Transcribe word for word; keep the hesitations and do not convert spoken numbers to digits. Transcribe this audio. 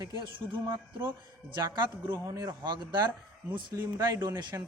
থেকে শুধুমাত্র জাকাত গ্রহণের হকদার মুসলিমরাই ডোনেশন।